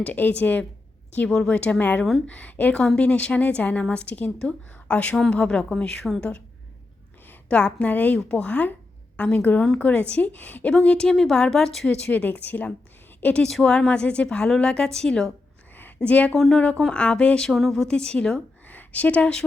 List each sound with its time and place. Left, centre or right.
0.0 s a woman's voice: left
1.3 s a woman's voice: centre
7.4 s a woman's voice: centre
10.8 s a woman's voice: centre
12.0 s a woman's voice: left
13.4 s a woman's voice: centre
16.0 s a woman's voice: left
16.3 s speech: centre
16.6 s a woman's voice: centre
17.5 s speech: centre
17.8 s a woman's voice: centre
18.7 s speech: left